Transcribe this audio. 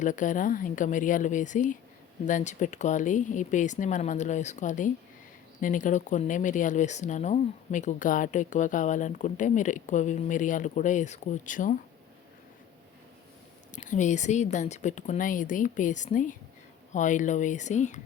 జీలకర్ర ఇంకా మిరియాలు వేసి దంచి పెట్టుకోవాలి. ఈ పేస్ట్ని మనం అందులో వేసుకోవాలి. నేను ఇక్కడ కొన్ని మిరియాలు వేస్తున్నాను. మీకు ఘాటు ఎక్కువ కావాలనుకుంటే మీరు ఎక్కువ మిరియాలు కూడా వేసుకోవచ్చు. వేసి దంచి పెట్టుకున్న ఇది పేస్ట్ని ఆయిల్లో వేసి.